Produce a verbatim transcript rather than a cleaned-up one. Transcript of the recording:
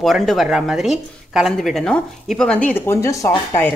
புரண்டு வர்ற மாதிரி கலந்து விடணும். இப்போ வந்து இது கொஞ்சம் சாஃப்ட் ஆயிருக்கு.